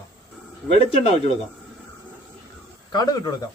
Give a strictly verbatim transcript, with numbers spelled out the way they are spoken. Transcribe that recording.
വെളിച്ചെണ്ണ ഒഴിച്ചു കൊടുക്കാം. കടുക് ഇട്ട് കൊടുക്കാം.